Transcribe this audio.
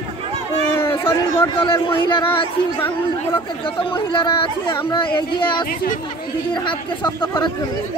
স্বনির্ভর দলের মহিলারা আছি, বাঘমুন্ডি ব্লকের যত মহিলারা আছি, আমরা এগিয়ে আসছি দিদির হাতকে শক্ত করার জন্য।